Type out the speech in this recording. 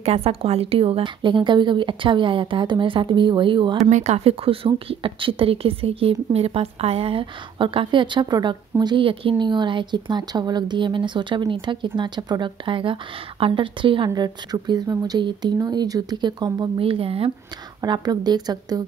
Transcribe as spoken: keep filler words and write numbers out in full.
कैसा क्वालिटी होगा, लेकिन कभी कभी अच्छा भी आ जाता है। तो मेरे साथ भी वही हुआ और मैं काफ़ी खुश हूँ कि अच्छी तरीके से ये मेरे पास आया है और काफ़ी अच्छा प्रोडक्ट। मुझे यकीन नहीं हो रहा है कि इतना अच्छा वो लोग दिए, मैंने सोचा भी नहीं था कि इतना अच्छा प्रोडक्ट आएगा। Under three hundred rupees में मुझे ये तीनों ही जूती के कॉम्बो मिल गए हैं और आप लोग देख सकते हो।